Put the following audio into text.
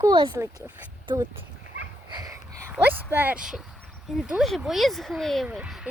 Козликів тут. Ось перший. Він дуже боязгливий.